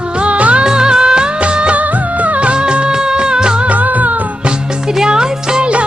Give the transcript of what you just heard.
രാസ.